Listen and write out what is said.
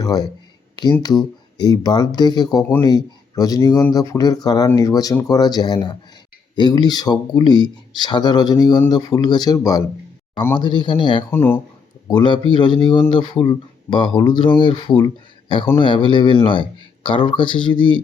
হয়, কিন্তু এই বাল্ব দেখে কখনোই রজনীগন্ধা ফুলের কালার নির্বাচন করা যায় না। এগুলি সবগুলি সাদা রজনীগন্ধা ফুল গাছের বাল্ব। আমাদের এখানে এখনও গোলাপি রজনীগন্ধা ফুল বা হলুদ রঙের ফুল এখনও অ্যাভেলেবেল নয়। কারোর কাছে যদি।